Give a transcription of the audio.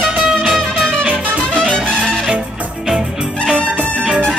(no speech)